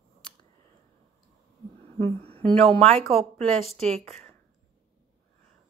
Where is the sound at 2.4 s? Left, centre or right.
Centre.